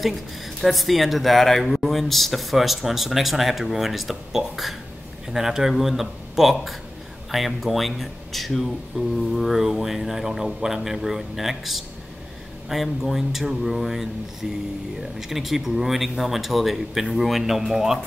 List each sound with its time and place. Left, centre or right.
0.6 s speech: centre